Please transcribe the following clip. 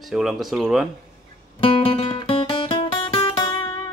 Saya ulang keseluruhan.